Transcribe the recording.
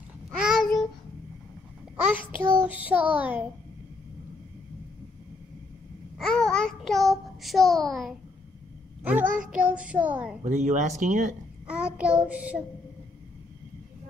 Are you sure? I'm so sure. I'm so sure. What are you asking it? I'm so sure.